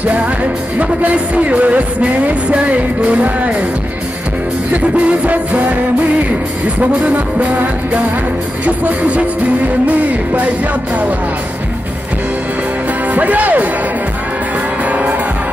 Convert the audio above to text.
Но пока есть силы, смейся и гуляй. Где терпи взаймы и свободы на прокат. Чувство отключить вины пойдет на лад. Споем!